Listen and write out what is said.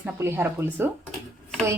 పులిహోర పులుసు. సో.